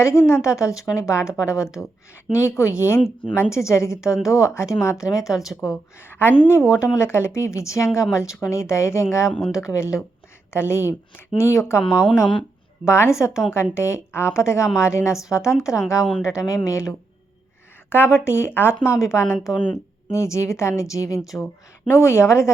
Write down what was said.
జరిగిందంతా తలుచుకొని బాధపడవద్దు. నీకు ఏం మంచి జరుగుతుందో అది మాత్రమే తలుచుకో. అన్ని ఓటములు కలిపి విజయంగా మలుచుకొని ధైర్యంగా ముందుకు వెళ్ళు. తల్లి, నీ యొక్క మౌనం బానిసత్వం కంటే ఆపదగా మారిన స్వతంత్రంగా ఉండటమే మేలు. కాబట్టి ఆత్మాభిమానంతో నీ జీవితాన్ని జీవించు. నువ్వు ఎవరి